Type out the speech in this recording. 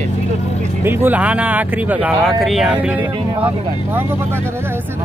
बिल्कुल हाँ ना, आखिरी बताओ, आखिरी। हाँ बिल्कुल। माँ को पता करेगा ऐसे।